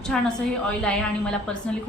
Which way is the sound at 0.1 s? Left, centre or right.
Centre.